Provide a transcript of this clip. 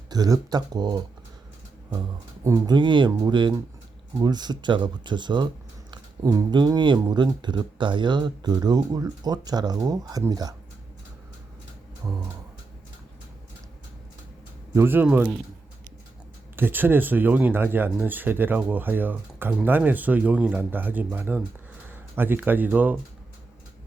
더럽다고 웅덩이에 물에 물 숫자가 붙여서 웅덩이의 물은 더럽다 하여 더러울 오자라고 합니다. 요즘은 개천에서 용이 나지 않는 세대라고 하여 강남에서 용이 난다 하지만은 아직까지도.